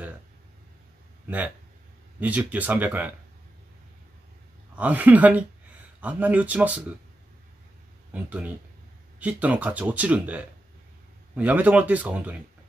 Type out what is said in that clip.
ね。20球300円。あんなに打ちます？本当に。ヒットの価値落ちるんで、やめてもらっていいですか、本当に。